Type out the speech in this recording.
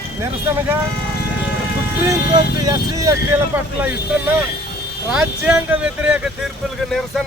నిరసనగా supreme court SC ఎస్టీల పట్ల ఇస్తున్న రాజ్యాంగ వ్యతిరేక తీర్పులకు నిరసన.